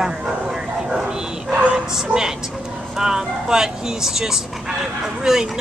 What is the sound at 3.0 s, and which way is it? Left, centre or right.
Speech, centre.